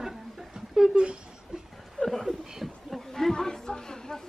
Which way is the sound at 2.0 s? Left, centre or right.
Left.